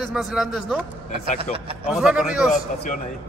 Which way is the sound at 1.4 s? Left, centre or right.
Centre.